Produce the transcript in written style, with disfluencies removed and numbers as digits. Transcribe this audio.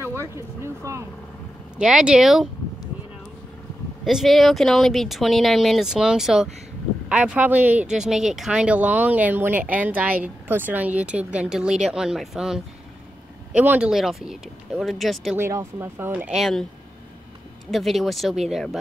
Work his new phone. Yeah, I do. You know. This video can only be 29 minutes long, so I probably just make it kind of long, and when it ends, I post it on YouTube, then delete it on my phone. It won't delete off of YouTube. It will just delete off of my phone, and the video will still be there. But.